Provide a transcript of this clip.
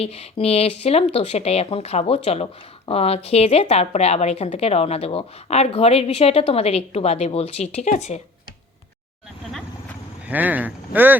নিয়ে এসেছিলাম, তো সেটাই এখন খাবো। চলো খেয়ে দে, তারপরে আবার এখান থেকে রওনা দেবো। আর ঘরের বিষয়টা তোমাদের একটু বাদে বলছি, ঠিক আছে? হ্যাঁ।